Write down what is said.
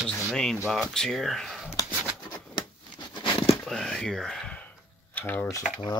This is the main box here. Here, power supply.